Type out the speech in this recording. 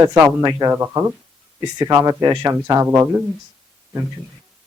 Etrafındakilere bakalım. İstikametle yaşayan bir tane bulabilir miyiz? Mümkün değil.